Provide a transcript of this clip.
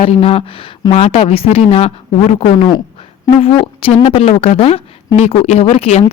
మాట విసిరినా ఊరుకోను. నువ్వు చిన్నపిల్లవు కదా, నీకు ఎవరికి ఎంత